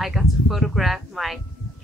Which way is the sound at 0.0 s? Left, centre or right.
Centre.